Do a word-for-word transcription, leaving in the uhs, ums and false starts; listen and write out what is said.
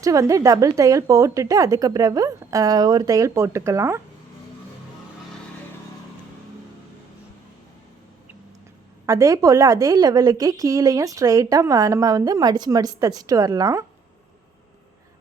First வந்து double தையல் போட்டுட்டு அதுக்கு பிறகு ஒரு தையல் போட்டுக்கலாம். அதே போல் அதே லெவலுக்கு கீழேயும் ஸ்ட்ரெயிட்டாக நம்ம வந்து மடித்து மடித்து தைச்சிட்டு வரலாம்.